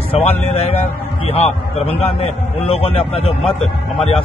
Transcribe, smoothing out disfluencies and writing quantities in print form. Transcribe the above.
सवाल नहीं रहेगा कि हाँ, दरभंगा में उन लोगों ने अपना जो मत हमारी।